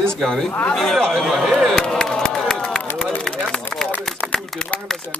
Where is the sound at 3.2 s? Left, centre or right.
Centre.